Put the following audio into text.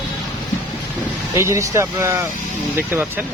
এই জিনিসটা আপনারা দেখতে পাচ্ছেন।